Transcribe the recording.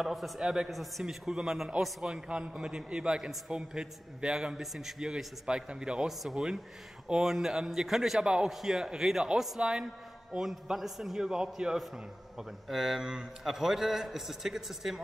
Auf das Airbag ist das ziemlich cool, wenn man dann ausrollen kann. Und mit dem E-Bike ins Foam Pit wäre ein bisschen schwierig, das Bike dann wieder rauszuholen. Und ihr könnt euch aber auch hier Räder ausleihen. Und wann ist denn hier überhaupt die Eröffnung, Robin? Ab heute ist das Ticketsystem